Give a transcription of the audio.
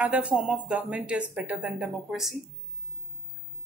Other form of government is better than democracy?